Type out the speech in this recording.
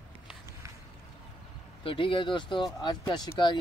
तो ठीक है दोस्तों, आज का शिकार।